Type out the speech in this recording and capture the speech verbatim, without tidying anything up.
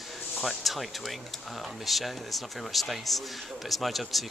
Quite tight wing uh, on this show, there's not very much space, but it's my job to